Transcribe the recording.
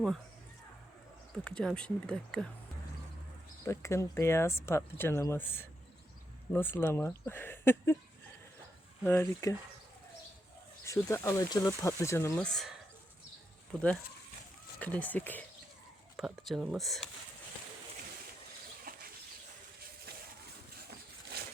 Ama bakacağım şimdi bir dakika. Bakın beyaz patlıcanımız. Nasıl ama? Harika. Şu da alacılı patlıcanımız. Bu da klasik patlıcanımız.